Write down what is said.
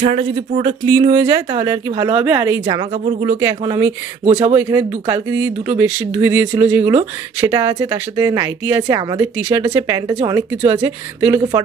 বিছানাটা যদি পুরোটা ক্লিন হয়ে যায় তাহলে আর কি ভালো হবে। আর এই জামা কাপড়গুলোকে এখন আমি গোছাবো। এখানে কালকে দিদি দুটো বেডশিট ধুয়ে দিয়েছিল যেগুলো, সেটা আছে, তার সাথে নাইটি আছে, আমাদের টি শার্ট আছে, প্যান্ট আছে, অনেক কিছু আছে। তো এগুলোকে।